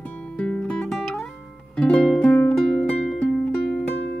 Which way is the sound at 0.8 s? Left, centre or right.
Centre.